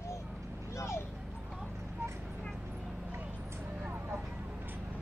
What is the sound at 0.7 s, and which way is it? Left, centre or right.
Vehicle, left.